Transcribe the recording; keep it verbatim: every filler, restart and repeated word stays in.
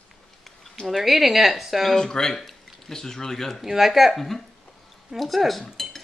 Well, they're eating it, so. This is great. This is really good. You like it? Mm-hmm. Well, good.